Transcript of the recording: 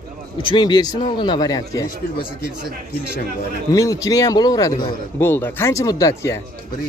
3000 bersin oldindan variantga. Nechi pul bo'lsa kelsa kelishamiz variant. 1000 2000 ham bo'laveradimi? Bo'laveradi. Bo'ldi. Qancha muddatga? Bir.